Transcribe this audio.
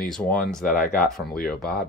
These ones that I got from Leobot.